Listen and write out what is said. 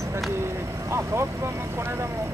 あ、川久保もこの間も。